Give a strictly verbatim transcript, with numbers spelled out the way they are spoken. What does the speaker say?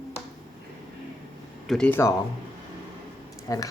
จุดที่สอง แทน